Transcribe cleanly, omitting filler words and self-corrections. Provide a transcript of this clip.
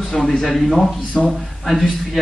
Ce sont des aliments qui sont industriellement.